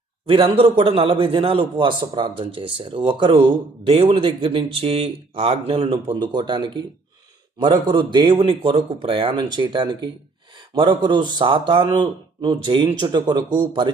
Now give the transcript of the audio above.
వీరందరూ కూడా 40 దినాలు ఉపవాస ప్రార్థన చేశారు. ఒకరు దేవుని దగ్గర నుంచి ఆజ్ఞలను పొందుకోవటానికి, మరొకరు దేవుని కొరకు ప్రయాణం చేయటానికి, మరొకరు సాతానును జయించుట కొరకు.